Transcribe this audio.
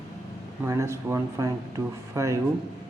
Minus 1.25.